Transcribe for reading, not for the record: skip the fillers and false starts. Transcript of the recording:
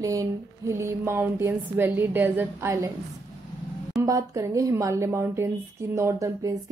Plain, hilly, mountains, valley, desert, islands. हम बात करेंगे हिमालय माउंटेन्स की, नॉर्दर्न प्लेन्स की।